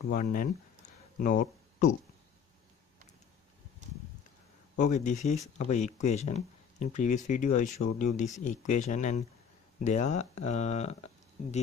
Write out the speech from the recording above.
1 and node 2. Okay, this is our equation. In previous video I showed you this equation, and there this